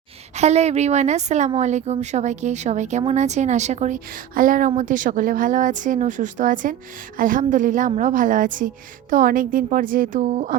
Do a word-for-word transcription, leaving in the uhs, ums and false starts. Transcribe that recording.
Hello everyone, আসসালামু আলাইকুম সবাইকে। সবাই কেমন আছেন? আশা করি আল্লাহর রহমতে সকলে ভালো আছেন ও সুস্থ আছেন। আলহামদুলিল্লাহ, আমরাও ভালো আছি। তো অনেক দিন পর যেহেতু।